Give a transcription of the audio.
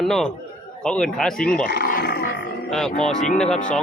เนาะเขาเอิ่นขาสิงบ่ คอสิงนะครับ